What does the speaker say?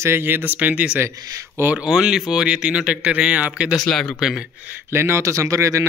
है, ये 1035 है। और ओनली फॉर ये तीनों ट्रैक्टर हैं आपके 10 लाख रुपए में। लेना हो तो संपर्क कर देना।